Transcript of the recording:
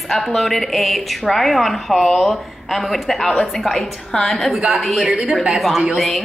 Uploaded a try-on haul. We went to the outlets and got a ton of We got literally the best deals.